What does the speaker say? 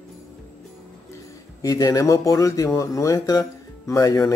Y tenemos por último nuestra mayonesa.